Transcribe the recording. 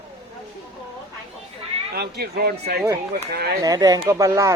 เอาขี้โคลนใส่ถุงมาขาย แหนแดงก็บ้านลาด